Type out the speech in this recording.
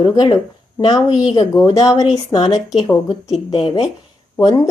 ಗುರುಗಳು, ನಾವು ಈಗ ಗೋದಾವರಿ ಸ್ನಾನಕ್ಕೆ ಹೋಗುತ್ತಿದ್ದೇವೆ. ಒಂದು.